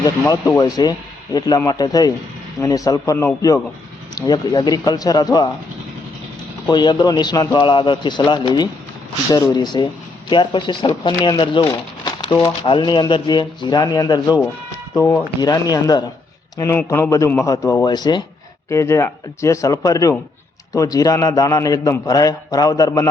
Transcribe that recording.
મળતું હોય છે. એટલા માટે થઈ અને સલ્ફરનો ઉપયોગ એક એગ્રીકલ્ચર અથવા કોઈ એગ્રો નિષ્ણાતવાળા આગળથી સલાહ લેવી જરૂરી છે. ત્યાર પછી સલ્ફરની અંદર જુઓ તો હાલની અંદર જે જીરાની અંદર જુઓ તો જીરાની અંદર એનું ઘણું બધું મહત્ત્વ હોય છે કે જે સલ્ફર રહ્યું તો જીરાના દાણાને એકદમ ભરાવદાર બનાવ.